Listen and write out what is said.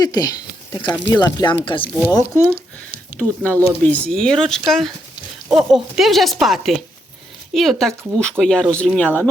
Така біла плямка збоку, тут на лобі зірочка. О, ти вже спати. І отак вушко я розрівняла.